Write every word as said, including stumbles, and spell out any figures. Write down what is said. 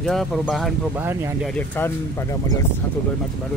Perubahan-perubahan yang dihadirkan pada model seratus dua puluh lima terbaru.